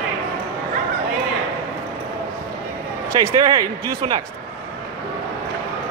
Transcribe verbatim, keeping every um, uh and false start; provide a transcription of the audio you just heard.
Chase, stay right here. You can do this one next.